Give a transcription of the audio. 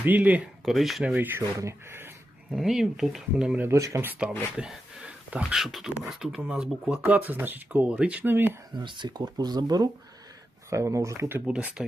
Білі, коричневі і чорні. І тут будемо рядочком ставити. Так, що тут у нас? Тут у нас буква К, це значить коричневі. Зараз цей корпус заберу. Хай воно вже тут і буде стояти.